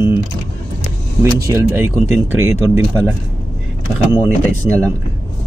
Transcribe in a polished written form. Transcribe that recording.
Windshield ay content creator din pala. Kaka-monetize niya lang.